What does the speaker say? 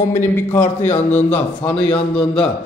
Kombinin bir kartı yandığında, fanı yandığında,